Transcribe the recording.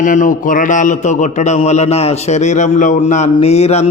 ఆయనను కొరడాలతో కొట్టడం వలన శరీరంలో ఉన్న నీరంతా.